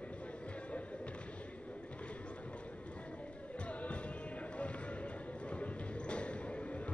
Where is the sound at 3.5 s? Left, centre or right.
Left.